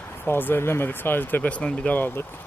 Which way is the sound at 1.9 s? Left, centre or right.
Left.